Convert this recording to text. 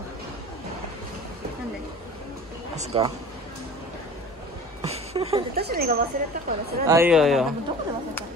なんで？ですか？私が忘れたからそれは。あ、いいよいいよ。でもどこで忘れたの？